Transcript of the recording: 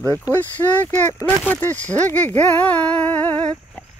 Look what the sugar got.